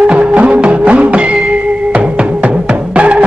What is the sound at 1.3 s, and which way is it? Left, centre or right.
Music, centre.